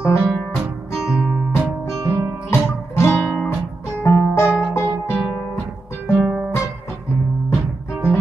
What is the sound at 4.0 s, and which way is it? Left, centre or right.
Music, left.